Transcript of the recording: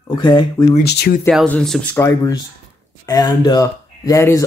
Okay, we reached 2,000 subscribers, and that is